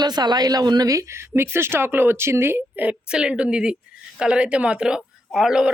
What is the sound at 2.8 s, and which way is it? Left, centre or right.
Speech, centre.